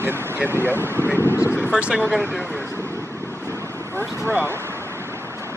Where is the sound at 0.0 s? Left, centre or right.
Right.